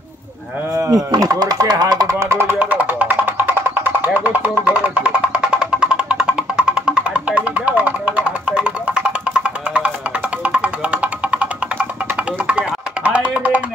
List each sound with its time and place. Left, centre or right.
0.9 s speech: right
2.1 s music: right